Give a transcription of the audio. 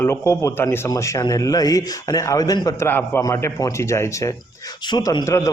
લોકો પોતાની સમસ્યાને લઈ અને આવેદનપત્ર આપવા માટે પહોંચી જાય છે. શું તંત્ર